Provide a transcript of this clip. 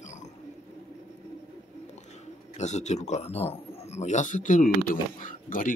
痩せてるからな。まあ、痩せてる言うても、ガリ。